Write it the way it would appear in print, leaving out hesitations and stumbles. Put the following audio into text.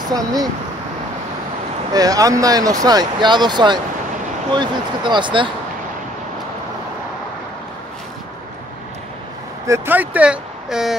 さんに、案内のサイン、ヤードサイン、こういうふうに作ってますね。で、大抵、